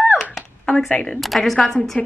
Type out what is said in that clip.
I'm excited. I just got some